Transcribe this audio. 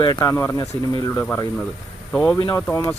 ഏട്ടാ എന്ന് പറഞ്ഞ സിനിമയിലൂടെ പറയുന്നത്. ടോവിനോ തോമസ്.